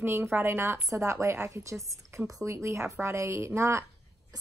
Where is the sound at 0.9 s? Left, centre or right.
Right.